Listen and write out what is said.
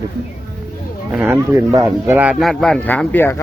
อาหารพื้นบ้าน ตลาดนัดบ้านขามเปี้ยครับ